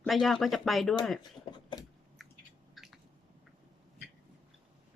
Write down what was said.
ป้าย่าก็จะไปด้วย